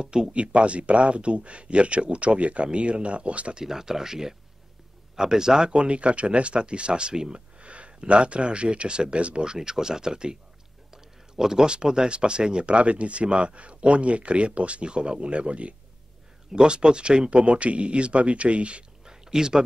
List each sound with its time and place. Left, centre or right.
0.0 s speech: right
0.3 s speech: right
3.5 s speech: centre
5.8 s speech: right
7.6 s a sound: right
8.0 s speech: right
10.9 s a sound: centre
11.6 s speech: right
14.9 s speech: right
16.5 s speech: right
17.4 s speech: right
19.0 s a sound: right